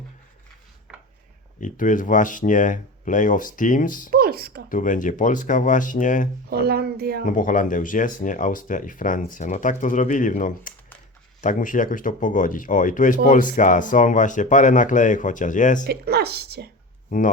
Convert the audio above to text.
I tu jest właśnie Playoffs Teams. Polska. Tu będzie Polska właśnie. Holandia. No bo Holandia już jest, nie? Austria i Francja. No tak to zrobili, no. Tak musi jakoś to pogodzić. O, i tu jest Polska. Polska. Są właśnie parę naklejek chociaż jest. 15. No.